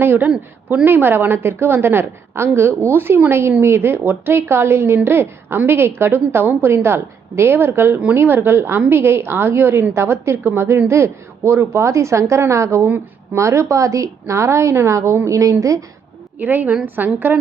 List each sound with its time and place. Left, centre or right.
0.0 s a woman's voice: right
16.4 s a woman's voice: right